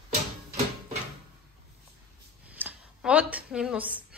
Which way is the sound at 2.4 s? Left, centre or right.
Centre.